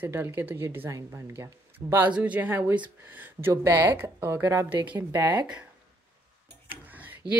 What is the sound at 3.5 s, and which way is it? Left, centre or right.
A woman's voice, right.